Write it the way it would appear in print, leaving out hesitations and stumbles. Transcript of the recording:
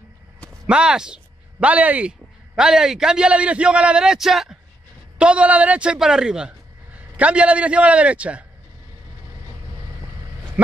Más. Vale ahí. Vale ahí. Cambia la dirección a la derecha. Todo a la derecha y para arriba. Cambia la dirección a la derecha.